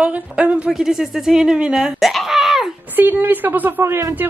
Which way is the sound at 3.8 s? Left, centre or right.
Right.